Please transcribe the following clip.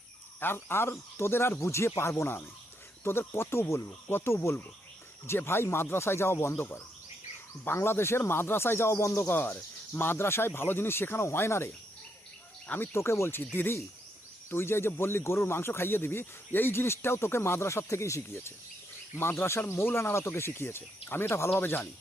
আর তোদের আর বুঝিয়ে পারবো না আমি। তোদের কত বলবো, কত বলবো যে ভাই মাদ্রাসায় যাওয়া বন্ধ কর, বাংলাদেশের মাদ্রাসায় যাওয়া বন্ধ কর, মাদ্রাসায় ভালো জিনিস শেখানো হয় না রে। আমি তোকে বলছি দিদি, তুই যে এই যে বললি গরুর মাংস খাইয়ে দিবি, এই জিনিসটাও তোকে মাদ্রাসার থেকেই শিখিয়েছে, মাদ্রাসার মৌলানারা তোকে শিখিয়েছে, আমি এটা ভালোভাবে জানি।